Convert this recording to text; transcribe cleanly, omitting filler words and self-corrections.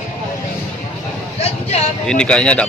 Ini kayaknya tidak.